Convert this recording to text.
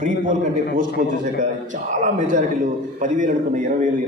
Pre poll కంటే post poll చూసాక చాలా మెజారిటీలు 10,000 అనుకున్న 20,000.